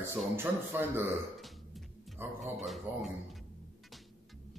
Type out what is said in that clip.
So I'm trying to find the alcohol by volume.